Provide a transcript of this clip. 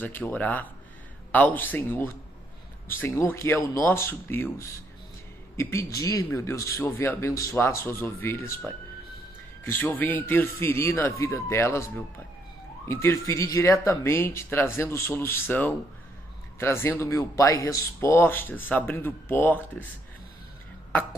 Aqui orar ao Senhor, o Senhor que é o nosso Deus, e pedir, meu Deus, que o Senhor venha abençoar suas ovelhas, Pai. Que o Senhor venha interferir na vida delas, meu Pai. Interferir diretamente, trazendo solução, trazendo, meu Pai, respostas, abrindo portas.